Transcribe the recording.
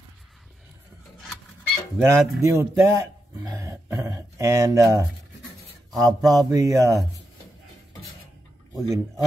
We're gonna have to deal with that, and I'll probably we can.